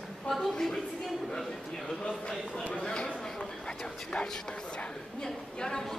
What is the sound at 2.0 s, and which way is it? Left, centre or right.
Speech, centre.